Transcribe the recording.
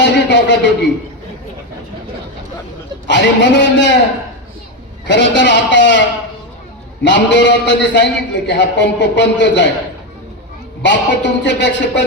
ठोकाठोकी. आणि म्हणून खर तर आता नामदेवरावांनी सांगितलं की हा पंप पंतच आहे. बापू तुमच्यापेक्षा पण.